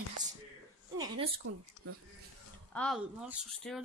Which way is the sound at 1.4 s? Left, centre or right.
Right.